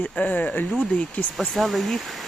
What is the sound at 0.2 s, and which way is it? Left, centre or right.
Speech, left.